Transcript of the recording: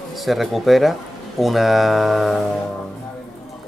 Se recupera una.